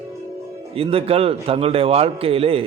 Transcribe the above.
இந்துக்கள் தங்களுடைய வாழ்க்கையிலே